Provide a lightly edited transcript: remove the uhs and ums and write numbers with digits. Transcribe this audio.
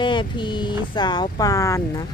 แม่พีสาวปานนะ